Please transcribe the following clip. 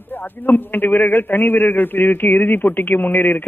அதிலும் 2 வீரர்கள் தனி வீரர்கள் பிரிவுக்கு இறுதிப் போட்டிக்கு முன்னேறி.